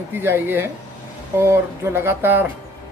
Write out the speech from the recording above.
जाइए है और जो लगातार।